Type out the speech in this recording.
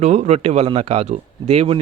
రొట్టె వలన కాదు, దేవుని.